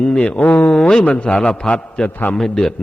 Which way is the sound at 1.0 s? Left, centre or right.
Left.